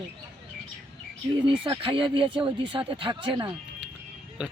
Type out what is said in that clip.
কি নেশা খাইয়ে দিয়েছে, ওই দিশাতে থাকছে না।